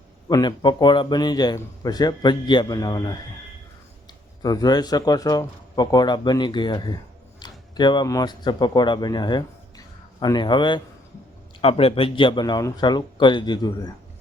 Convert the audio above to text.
અને પકોડા બની જાય પછી ભજીયા બનાવવાના છે. તો જોઈ શકો છો, પકોડા બની ગયા છે. કેવા મસ્ત પકોડા બન્યા છે. અને હવે આપણે ભજીયા બનાવવાનું ચાલુ કરી દીધું છે.